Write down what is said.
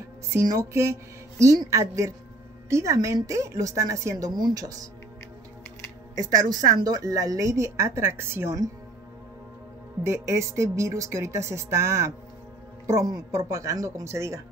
Sino que inadvertidamente lo están haciendo muchos. Estar usando la ley de atracción de este virus que ahorita se está propagando, como se diga.